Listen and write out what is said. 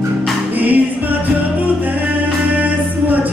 Ease my trouble, that's what.